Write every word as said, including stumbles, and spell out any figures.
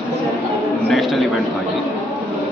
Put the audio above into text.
National event था ये।